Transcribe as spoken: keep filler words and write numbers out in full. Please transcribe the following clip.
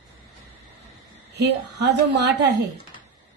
हे हा जो माठ आहे.